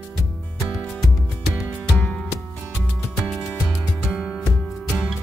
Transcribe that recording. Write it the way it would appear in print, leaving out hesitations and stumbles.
(no speech)